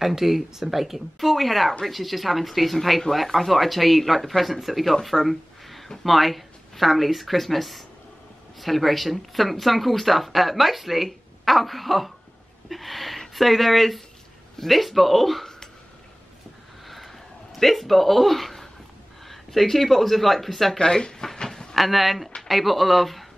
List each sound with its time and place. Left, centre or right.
0.0 s speech: centre
5.0 s a sound: centre
6.0 s speech: centre
12.6 s a sound: centre
13.3 s speech: centre
16.8 s vehicle: centre
17.6 s speech: centre
20.7 s speech: left
21.2 s a sound: centre
21.7 s speech: centre